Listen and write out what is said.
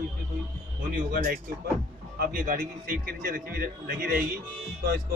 इसमें कोई वो नहीं होगा लाइट के ऊपर। आप ये गाड़ी की सीट के नीचे रखी हुई लगी रहेगी तो इसको।